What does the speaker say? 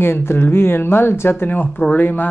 Entre el bien y el mal ya tenemos problemas.